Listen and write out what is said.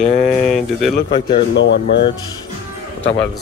Dang, do they look like they're low on merch? We'll talk about this.